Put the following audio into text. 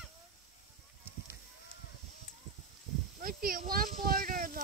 Let's see one border.